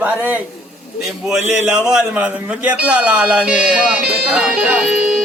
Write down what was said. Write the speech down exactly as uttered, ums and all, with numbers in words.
अरे. ते बोलले लवाल म्हणून मग घेतला लालाने.